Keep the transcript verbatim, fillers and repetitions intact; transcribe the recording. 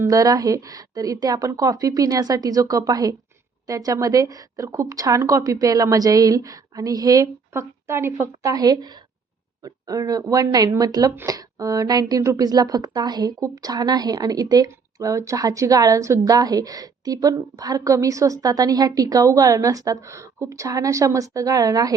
सुंदर आहे. तर इथे आपण कॉफी पिण्यासाठी जो कप आहे त्याच्यामध्ये तर खूप छान कॉफी प्यायला मजा येईल. आणि हे फक्त आणि फक्त आहे वन नाईन, मतलब नाईन्टीन रुपीजला फक्त आहे. खूप छान आहे. आणि इथे चहाची गाळणसुद्धा आहे, ती पण फार कमी स्वस्तात आणि ह्या टिकाऊ गाळण असतात. खूप छान अशा मस्त गाळण आहे.